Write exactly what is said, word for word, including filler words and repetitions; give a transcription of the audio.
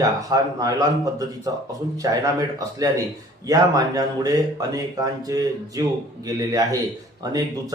हा नायलॉन पद्धतीचा असून चायना मेड असल्याने या मांजांमुळे अनेकांचे जीव गेलेले आहे. अनेक दुचाकी.